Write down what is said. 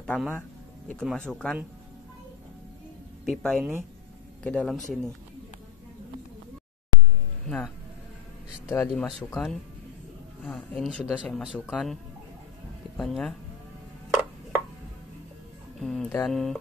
Pertama, itu masukkan pipa ini ke dalam sini. Nah, setelah dimasukkan, nah, ini sudah saya masukkan pipanya. Dan